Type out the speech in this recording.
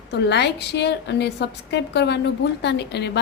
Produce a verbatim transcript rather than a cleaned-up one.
તો like, share અને subscribe કરવાનું ભૂલતા નહીં અને.